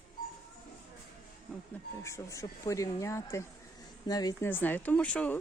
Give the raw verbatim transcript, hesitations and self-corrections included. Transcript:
От напишу, щоб порівняти, навіть не знаю. Тому що.